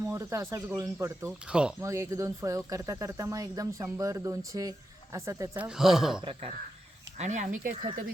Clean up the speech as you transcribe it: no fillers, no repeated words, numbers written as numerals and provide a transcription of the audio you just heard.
मोहर तर असाच गळून पडतो. मग एक दोन फळं करता करता मग एकदम 100-200 असा त्याचा प्रकार. आणि आम्ही काही खतं.